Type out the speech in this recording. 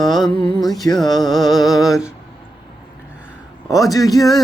Acı.